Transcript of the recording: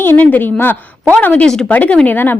என்னன்னு தெரியுமா, போன அமர்த்தி வச்சுட்டு படுக்க வேண்டியதானே.